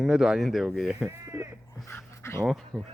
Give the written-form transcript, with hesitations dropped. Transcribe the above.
동네도 아닌데 여기. 어?